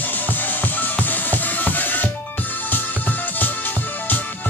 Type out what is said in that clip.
(no speech)